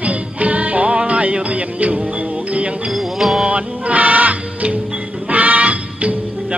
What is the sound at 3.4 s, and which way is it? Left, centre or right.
Music, right.